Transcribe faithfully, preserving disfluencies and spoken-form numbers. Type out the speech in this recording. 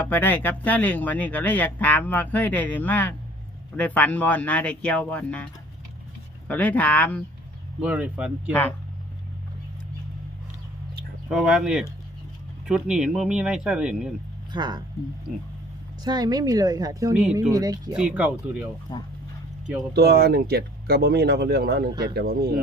ไปได้กับซาเล้งบัดนี้ก็เลยอยากถามว่าเคยได้ได้มากได้ฝันบ่อนนะได้เกี่ยวบ่อนนะก็เลยถาม บ่ได้ฝันเกี่ยว ค่ะ เพราะว่าเลขชุดนี้มันบ่มีในซาเล้งนี่ ค่ะ อืม ใช่ไม่มีเลยค่ะ เที่ยวนี้ไม่มีเลขเกี่ยว สี่เก้าตัวเดียว ค่ะ เกี่ยวกับ ตัวหนึ่งเจ็ดก็บ่มีเนาะพอเรื่องเนาะหนึ่งเจ็ดก็บ่มี